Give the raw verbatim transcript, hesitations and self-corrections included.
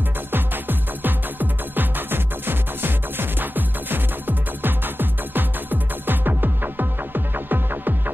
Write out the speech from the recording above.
(no speech)